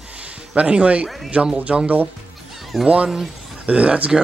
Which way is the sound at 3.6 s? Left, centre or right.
Right.